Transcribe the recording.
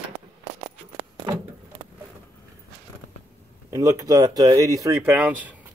And look at that, 83 pounds.